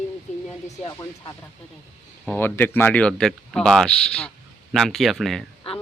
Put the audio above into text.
কিনে দিছে, এখন ছাবড়া করে। ও, অর্ধেক মাটি অর্ধেক বাঁশ। নাম কি আপনি?